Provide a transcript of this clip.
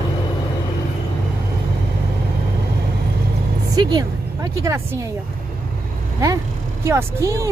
Seguindo, olha que gracinha aí, ó. Né? Quiosquinho.